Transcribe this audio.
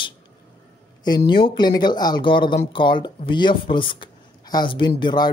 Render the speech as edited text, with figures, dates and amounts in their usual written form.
A new clinical algorithm called vfRisk has been derived.